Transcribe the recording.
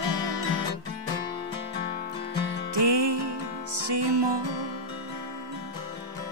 Ti si moj.